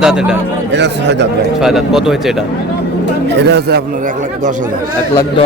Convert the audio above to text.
দাঁত এটা? এটা 6 দাঁত ভাই। 6 দাঁত। কত হয়েছে এটা? এটা হচ্ছে আপনার 1,10,000। 1 লাখ।